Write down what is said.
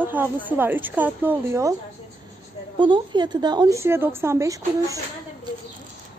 Havlusu var. 3 katlı oluyor. Bunun fiyatı da 13 lira 95 kuruş.